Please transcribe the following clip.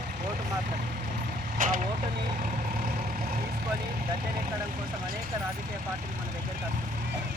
Vote మాత్రమే. ఆ ఓటుని తీసుకొని గద్దెనెక్కడం కోసం అనేక రాజకీయ పార్టీలు మన దగ్గరికి వస్తున్నాయి.